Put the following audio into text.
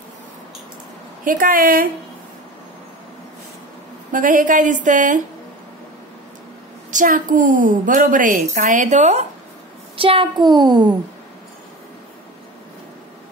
हे काय आहे बघा, हे काय दिसतंय? चाकू. बरोबर आहे. काय आहे तो? चाकू.